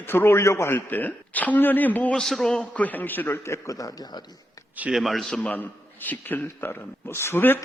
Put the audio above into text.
들어오려고 할 때 청년이 무엇으로 그 행실을 깨끗하게 하리? 주의 말씀만 지킬 따름. 뭐 수백